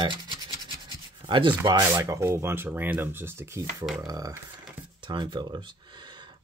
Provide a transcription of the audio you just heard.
I just buy like a whole bunch of randoms just to keep for time fillers.